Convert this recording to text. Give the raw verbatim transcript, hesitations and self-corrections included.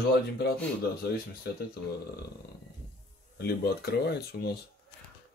Желаемая температура, да, в зависимости от этого, либо открывается у нас.